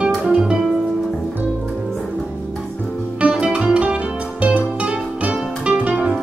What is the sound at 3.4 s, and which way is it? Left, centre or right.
Music, right.